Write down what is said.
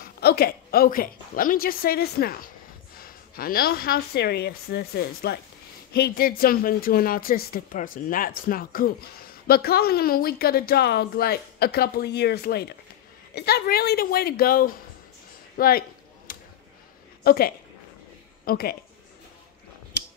Okay, let me just say this now. I know how serious this is. Like, he did something to an autistic person. That's not cool. But calling him a weak gutter dog, like, a couple of years later, is that really the way to go? Like, okay.